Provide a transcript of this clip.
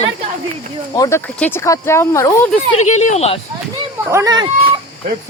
Orada keçi katliamı var. Oo, bir sürü geliyorlar. Ona. Hepsi.